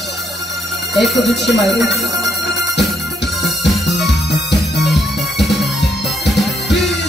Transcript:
에코 듣지 말고.